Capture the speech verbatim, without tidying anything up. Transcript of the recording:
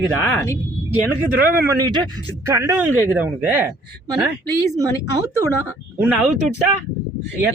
கேக்குதா? எனக்கு துரோகம் பண்ணிட்டு கண்டவன் கேக்குதா உனக்கு? மணி, ப்ளீஸ் மணி, அவுத்து விடா. உன்னை அவுத்து விட்டா?